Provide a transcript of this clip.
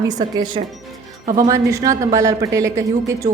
શકે છે. હવામાન નિષ્ણાત અંબાલાલ પટેલે કહ્યું કે